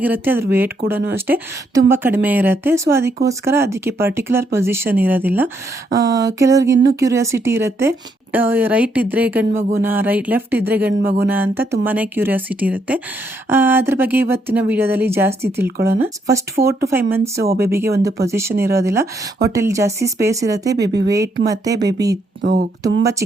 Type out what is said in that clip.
ಇರುತ್ತೆ. ಅದ್ರ ವೇಟ್ ಕೂಡ ಅಷ್ಟೇ ತುಂಬ ಕಡಿಮೆ ಇರುತ್ತೆ. ಸೊ ಅದಕ್ಕೋಸ್ಕರ ಅದಕ್ಕೆ ಪರ್ಟಿಕ್ಯುಲರ್ ಪೊಸಿಷನ್ ಇರೋದಿಲ್ಲ. ಕೆಲವ್ರಿಗೆ ಇನ್ನೂ ಕ್ಯೂರಿಯಾಸಿಟಿ ಇರುತ್ತೆ, ರೈಟ್ ಇದ್ದರೆ ಗಂಡು ಮಗುನ, ಲೆಫ್ಟ್ ಇದ್ದರೆ ಗಂಡು ಮಗುನ ಅಂತ ತುಂಬಾ ಕ್ಯೂರಿಯಾಸಿಟಿ ಇರುತ್ತೆ. ಅದ್ರ ಬಗ್ಗೆ ಇವತ್ತಿನ ವಿಡಿಯೋದಲ್ಲಿ ಜಾಸ್ತಿ ತಿಳ್ಕೊಳ್ಳೋಣ. First 4 to 5 months ಬೇಬಿಗೆ ಒಂದು ಪೊಸಿಷನ್ ಇರೋದಿಲ್ಲ. ಹೊಟ್ಟೆಲಿ ಜಾಸ್ತಿ ಸ್ಪೇಸ್ ಇರುತ್ತೆ. ಬೇಬಿ ವೇಟ್ ಮತ್ತು ಬೇಬಿ ತುಂಬ ಚಿಕ್ಕ.